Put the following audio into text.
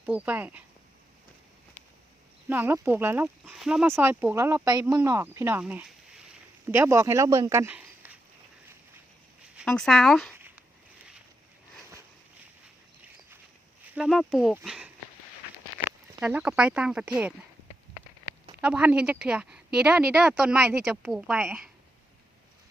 ปลูกไว้ น้องเราปลูกแล้วเรามาซอยปลูกแล้วเราไปเมืองนอกพี่น้องเนี่ย เดี๋ยวบอกให้เราเบิ่งกัน น้องสาว เรามาปลูก แล้วเราก็ไปต่างประเทศ เราบ่ทันเห็นจักเทื่อนี่เด้อนี่เด้อต้นไม้ที่จะปลูกไว้